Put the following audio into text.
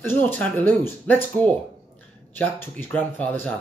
There's no time to lose. Let's go." Jack took his grandfather's hand.